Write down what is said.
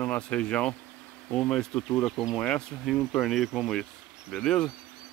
Na nossa região uma estrutura como essa e um torneio como esse, beleza?